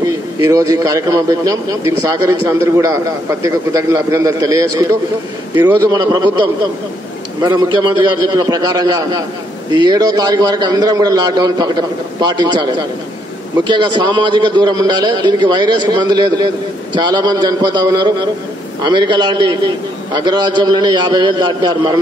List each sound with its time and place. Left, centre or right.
0.0 s a man's voice: centre
7.4 s a man's voice: centre
13.7 s a man's voice: centre